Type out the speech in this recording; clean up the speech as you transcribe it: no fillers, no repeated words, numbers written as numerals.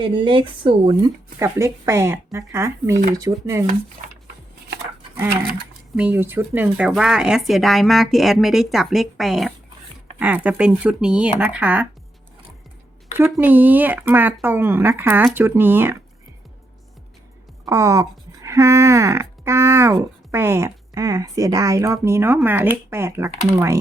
เป็นเลข0กับเลข8นะคะ มีอยู่ชุดหนึ่ง มีอยู่ชุดหนึ่งแต่ว่าแอดเสียดายมากที่แอดไม่ได้จับเลข8จะเป็นชุดนี้นะคะ ชุดนี้มาตรงนะคะ ชุดนี้ ออก5 9 8เสียดายรอบนี้เนาะมาเลข8หลักหน่วย